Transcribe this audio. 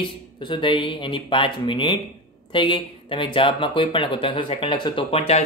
તો શું થઈ? એની 5 મિનિટ થઈ ગઈ. તમે જવાબમાં કોઈ પણ લખો, 300 સેકન્ડ લખશો તો પણ ચાલશે.